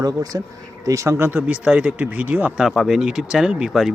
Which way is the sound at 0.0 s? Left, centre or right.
Right.